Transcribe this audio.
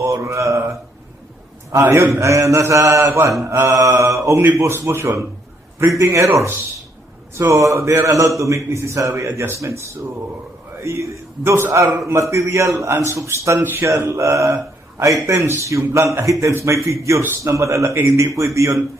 Yun, nasa kwan, omnibus motion, printing errors. So, they are allowed to make necessary adjustments. So, those are material and substantial items, yung blank items, may figures na malalaki, hindi pwede yun.